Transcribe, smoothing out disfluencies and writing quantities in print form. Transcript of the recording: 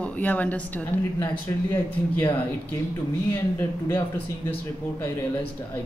You have understood. I mean, it naturally, I think, yeah, it came to me, and today after seeing this report, I realized I